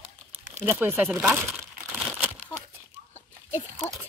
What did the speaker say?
And that's what it says at the back. Hot. It's hot.